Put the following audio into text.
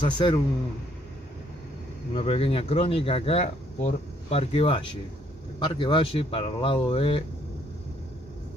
A hacer una pequeña crónica acá por Parque Valle. El Parque Valle para el lado de